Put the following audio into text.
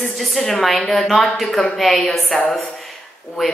This is just a reminder not to compare yourself with